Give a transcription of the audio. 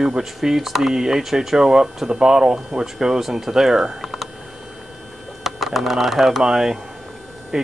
Which feeds the HHO up to the bottle, which goes into there. And then I have my